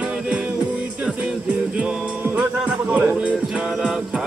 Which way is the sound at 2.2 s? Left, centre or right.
Centre.